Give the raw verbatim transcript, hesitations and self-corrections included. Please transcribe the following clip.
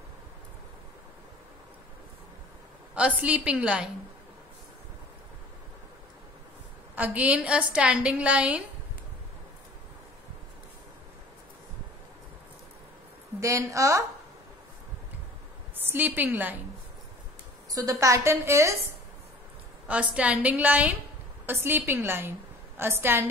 a sleeping line, again a standing line, then a sleeping line. So the pattern is a standing line, a sleeping line, a standing